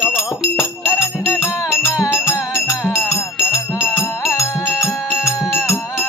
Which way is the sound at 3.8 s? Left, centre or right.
Left.